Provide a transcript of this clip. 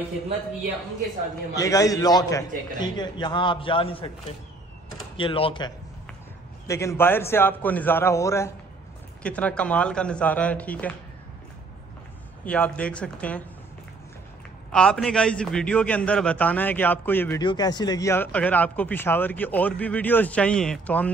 खिदमत की है, उनके साथ भी ये गाइस लॉक है, ठीक है, यहाँ आप जा नहीं सकते, ये लॉक है। लेकिन बाहर से आपको नज़ारा हो रहा है, कितना कमाल का नज़ारा है, ठीक है, ये आप देख सकते हैं। आपने गाइस वीडियो के अंदर बताना है कि आपको ये वीडियो कैसी लगी। अगर आपको पेशावर की और भी वीडियोस चाहिए तो हम।